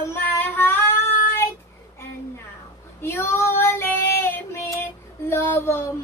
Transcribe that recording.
My heart, and now you leave me, love of.